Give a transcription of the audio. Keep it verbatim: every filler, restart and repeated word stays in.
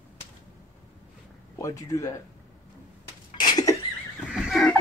Why'd you do that?